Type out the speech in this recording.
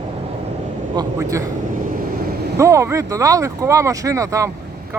Ох, будь. Ну, видно, да, легкова машина там.